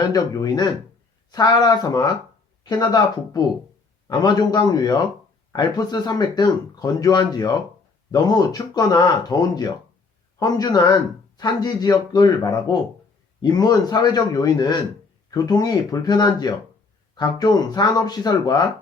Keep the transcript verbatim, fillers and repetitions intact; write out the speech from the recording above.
자연적 요인은 사하라 사막, 캐나다 북부, 아마존강 유역, 알프스 산맥 등 건조한 지역, 너무 춥거나 더운 지역, 험준한 산지 지역을 말하고, 인문 사회적 요인은 교통이 불편한 지역, 각종 산업시설과.